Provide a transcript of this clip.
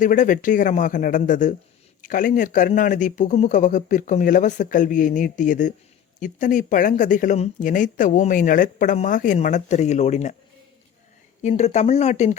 விட வெற்றிகரமாக நடந்தது. கலைஞர் கருணாநிதி புகுமுக வகுப்பிற்கும் இலவச கல்வியை நீட்டியது. இத்தனை பழங்கதைகளும் இணைத்த ஊமை நிழற்படமாக என் மனத்திரையில் ஓடின. இன்று தமிழ்நாட்டின்